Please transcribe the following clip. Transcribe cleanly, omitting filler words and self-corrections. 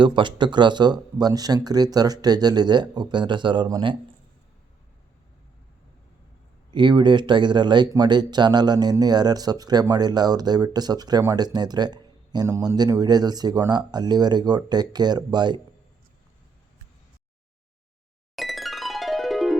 ಇದು first cross, Banashankari third ಸ್ಟೇಜಲ್ಲಿದೆ Upendra sir ಅವ್ರ ಮನೆ. ಈ ವಿಡಿಯೋ ಇಷ್ಟ ಆಗಿದ್ರೆ ಲೈಕ್ ಮಾಡಿ. ಚಾನಲನ್ನು ಇನ್ನೂ ಯಾರ್ಯಾರು ಸಬ್ಸ್ಕ್ರೈಬ್ ಮಾಡಿಲ್ಲ ಅವ್ರು ದಯವಿಟ್ಟು ಸಬ್ಸ್ಕ್ರೈಬ್ ಮಾಡಿ ಸ್ನೇಹಿತರೆ. ಇನ್ನು ಮುಂದಿನ ವಿಡಿಯೋದಲ್ಲಿ ಸಿಗೋಣ. ಅಲ್ಲಿವರೆಗೂ ಟೇಕ್ ಕೇರ್, ಬಾಯ್.